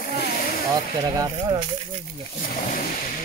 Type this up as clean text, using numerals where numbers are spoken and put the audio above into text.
Occhio ragazzi.